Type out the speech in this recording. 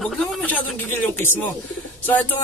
Huwag naman masyadong gigil yung kiss mo. So ito.